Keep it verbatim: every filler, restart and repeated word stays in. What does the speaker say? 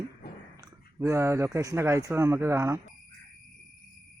ലൊക്കേഷന്റെ കാഴ്ചകൾ നമുക്ക് കാണാം.